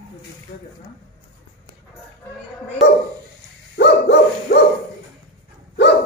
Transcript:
(no speech)